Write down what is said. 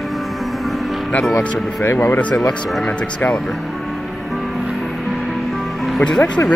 Not a Luxor buffet. Why would I say Luxor? I meant Excalibur. Which is actually